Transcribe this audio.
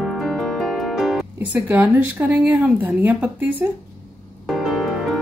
इसे गार्निश करेंगे हम धनिया पत्ती से।